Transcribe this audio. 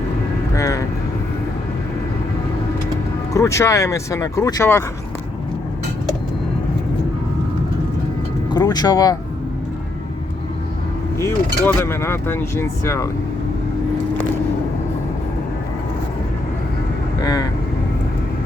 Так. Кручаємося на кручавах. Кручава. І уходимо на тангенціали. Так.